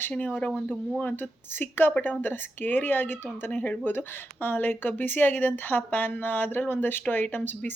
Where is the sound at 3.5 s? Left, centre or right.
Left.